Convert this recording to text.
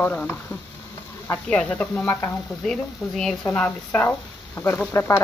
Orando. Aqui, ó, já tô com meu macarrão cozido, cozinhei ele só na água e sal. Agora eu vou preparar.